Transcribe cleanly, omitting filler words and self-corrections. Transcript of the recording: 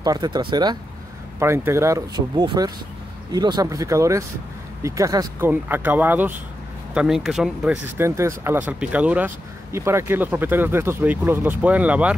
Parte trasera para integrar subwoofers y los amplificadores y cajas con acabados también que son resistentes a las salpicaduras y para que los propietarios de estos vehículos los puedan lavar.